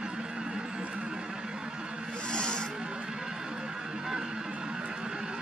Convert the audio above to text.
(no speech)